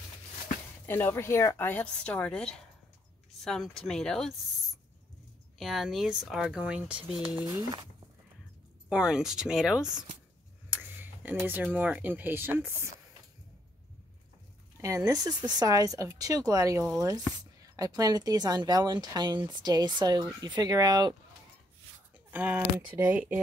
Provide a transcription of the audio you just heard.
And over here I have started some tomatoes, and these are going to be orange tomatoes, and these are more impatiens. And this is the size of two gladiolas. I planted these on Valentine's Day, so you figure out today